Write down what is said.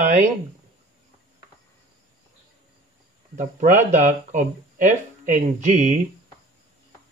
Find the product of F and G.